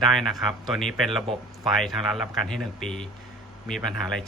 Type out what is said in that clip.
ได้นะครับ ตัวนี้เป็นระบบไฟทางร้านรับประกันให้ 1 ปี มีปัญหาอะไร